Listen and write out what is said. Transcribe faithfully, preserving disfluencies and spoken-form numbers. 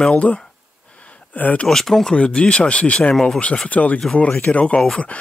Melden. Het oorspronkelijke D S I systeem overigens, daar vertelde ik de vorige keer ook over.